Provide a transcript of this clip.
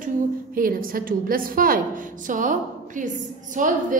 2 هي نفسها 2 plus 5. So please solve.